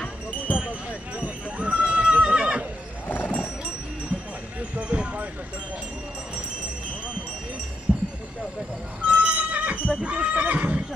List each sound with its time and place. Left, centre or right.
0.0 s basketball bounce: left
0.6 s neigh: right
3.1 s a sound: left
4.6 s clip-clop: right
7.9 s a sound: right
9.8 s horse: right